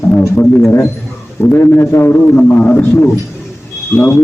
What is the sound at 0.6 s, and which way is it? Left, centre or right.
A man's voice, left.